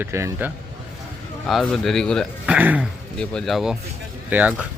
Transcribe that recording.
ট্রেনটা আসবে দেরি করে, দিয়ে পর যাবো প্রয়াগ।